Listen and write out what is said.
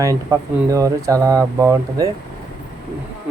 మా ఇంటి పక్కన ఉండేవారు, చాలా బాగుంటుంది.